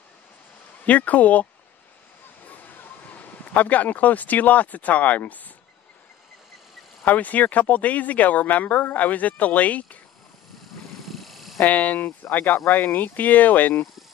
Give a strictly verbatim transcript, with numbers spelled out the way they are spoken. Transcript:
You're cool. I've gotten close to you lots of times. I was here a couple days ago, remember? I was at the lake and I got right underneath you and